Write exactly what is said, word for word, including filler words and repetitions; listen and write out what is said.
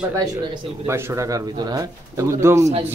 বাইশশো টাকা সেল করি। বাইশশো টাকার ভিতরে, হ্যাঁ, একদম।